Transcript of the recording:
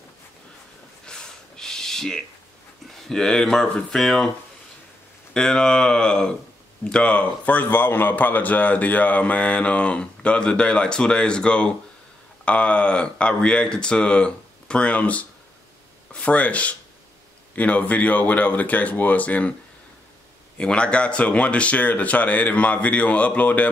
Shit. Yeah, Eddie Murphy film. And dog, first of all, I want to apologize to y'all, man. The other day, like 2 days ago, I reacted to Prim's Fresh, you know, video, whatever the case was, and when I got to Wondershare to try to edit my video and upload that.